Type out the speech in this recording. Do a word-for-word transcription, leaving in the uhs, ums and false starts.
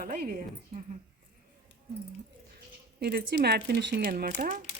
అలా ఇవి మ్మ్. ఇది వచ్చి మ్యాట్ ఫినిషింగ్ అనమాట.